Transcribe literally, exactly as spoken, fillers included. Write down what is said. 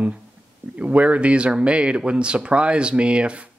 Where these are made, it wouldn't surprise me if